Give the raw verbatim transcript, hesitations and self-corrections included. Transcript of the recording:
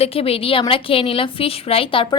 দেখে বেরিয়ে আমরা খেয়ে নিলাম ফিশ ফ্রাই। তারপর।